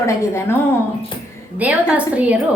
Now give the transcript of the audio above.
ತೊಡಗಿದನು. ದೇವತಾ ಸ್ತ್ರೀಯರು.